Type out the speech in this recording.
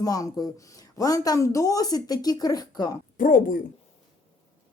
Мамкою. Вона там досить таки крихка. Пробую.